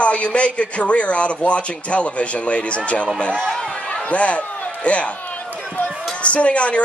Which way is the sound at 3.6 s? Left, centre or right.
Left.